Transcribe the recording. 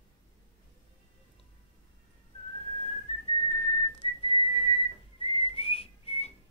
(no speech)